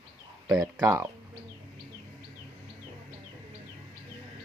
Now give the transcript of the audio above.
89